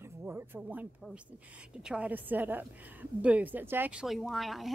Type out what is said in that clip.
of work for one person to try to set up booths. That's actually why I